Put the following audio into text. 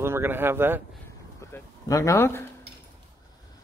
Them are going to have that. Knock, knock.